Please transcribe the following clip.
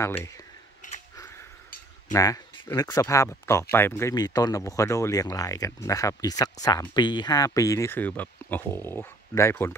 ากเลย นะนึกสภาพแบบต่อไปมันก็มีต้นอะโวคาโดเรียงรายกันนะครับ อีกสัก3 ปี5 ปีนี่คือแบบโอ้โหได้ผล